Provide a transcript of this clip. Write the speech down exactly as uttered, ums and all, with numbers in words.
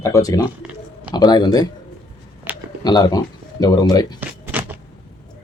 தக்க வச்சுக்கணும். அப்போ தான் இது வந்து நல்லாயிருக்கும் இந்த ஒரு முறை.